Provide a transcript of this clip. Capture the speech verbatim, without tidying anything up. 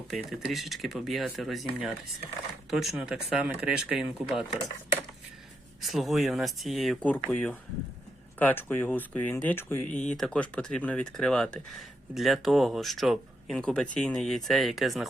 Пити, трішечки побігати, розімнятися. Точно так само кришка інкубатора. Слугує у нас цією куркою, качкою, гускою, індичкою, і її також потрібно відкривати для того, щоб інкубаційне яйце, яке знаходиться